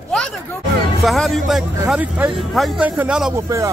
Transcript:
So how do you think Canelo will fare?